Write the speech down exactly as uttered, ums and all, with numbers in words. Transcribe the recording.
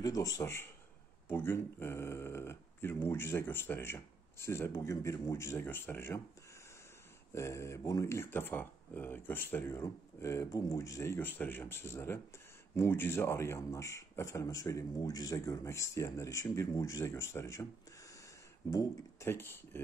Dostlar, bugün e, bir mucize göstereceğim. Size bugün bir mucize göstereceğim. E, bunu ilk defa e, gösteriyorum. E, bu mucizeyi göstereceğim sizlere. Mucize arayanlar, efendime söyleyeyim mucize görmek isteyenler için bir mucize göstereceğim. Bu tek